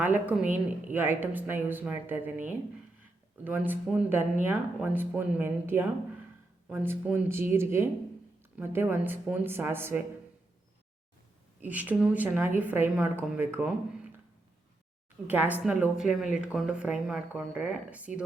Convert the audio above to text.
ನಾಲ್ಕು main ಐಟಮ್ಸ್ನ use ಮಾಡ್ತಾಯಿದ್ದೀನಿ. 1 spoon ಧನಿಯಾ, 1 spoon ಮೆಂತ್ಯ, 1 ಸ್ಪೂನ್ ಜೀರಿಗೆ ಮತ್ತು 1 ಸ್ಪೂನ್ ಸಾಸಿವೆ. ಇಷ್ಟನ್ನು ಚೆನ್ನಾಗಿ ಫ್ರೈ ಮಾಡ್ಕೊಬೇಕು. ಗ್ಯಾಸ್ನ ಲೋ ಫ್ಲೇಮಲ್ಲಿ ಇಟ್ಕೊಂಡು ಫ್ರೈ ಮಾಡಿಕೊಂಡ್ರೆ ಸೀದೋ.